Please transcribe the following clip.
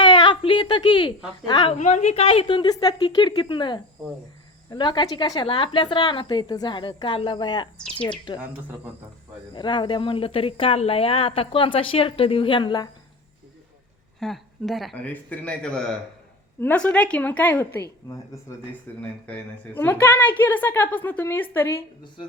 आपली इथं की मग ही काय इथून दिसतात की खिडकीतनं. लोकाची कशाला, आपल्याच रानात इथं झाड. काढला बाया शर्ट. आणि दुसरा कोणता पाहिजे? राहू द्या म्हणलं तरी काढला या. आता कोणचा शर्ट देऊ ह्यांना? हा धरा. अरे, इस्त्री नाही त्याला. नसू द्या की, मग काय होतंय? नाही, दुसरं ते इस्त्री नाही, काही नाही सगळं. मग का नाही केलं सकाळपासून तुम्ही इस्त्री? दुसरं.